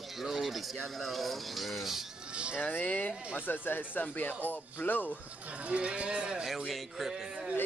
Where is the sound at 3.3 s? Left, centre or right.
Left.